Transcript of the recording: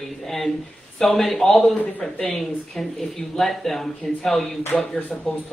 And so many, all those different things can, if you let them, can tell you what you're supposed to.